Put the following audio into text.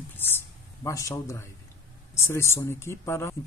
Baixar o drive. Selecione aqui para.